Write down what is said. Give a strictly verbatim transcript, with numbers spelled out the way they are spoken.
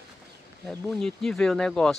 É bonito de ver o negócio.